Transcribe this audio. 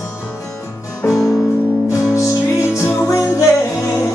Streets are windy.